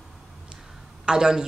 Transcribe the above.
I don't